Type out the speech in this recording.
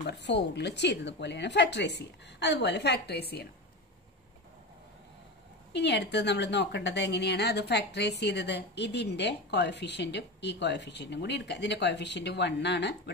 Number 4-ൽ ചെയ്തതുപോലെയാണ് factorise ചെയ്യുക. അതുപോലെ factorise ചെയ്യണം. ഇനി അടുത്തത് നമ്മൾ നോക്കേണ്ടത് എങ്ങനെയാണ് അത് ഫാക്ടറൈസ് ചെയ്തത്. ഇതിന്റെ കോഎഫിഷ്യന്റും ഈ കോഎഫിഷ്യന്റും കൂടി എടുക്കുക. ഇതിന്റെ കോഎഫിഷ്യന്റ് 1 ആണ്.